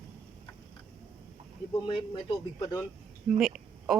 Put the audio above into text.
Di ba may tubig pa doon? May,